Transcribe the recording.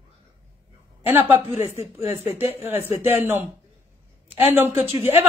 Elle n'a pas pu respecter un homme. Un homme que tu viens. Elle va